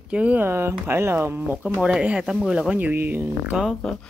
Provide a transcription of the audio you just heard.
Chứ không phải là một cái model X280 là có nhiều có.